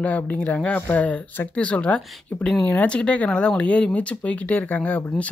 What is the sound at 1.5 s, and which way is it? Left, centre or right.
Speech, left.